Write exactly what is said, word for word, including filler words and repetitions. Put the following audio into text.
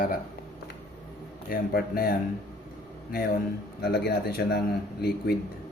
Ayan, part na yan. Ngayon, lalagyan natin siya ng liquid.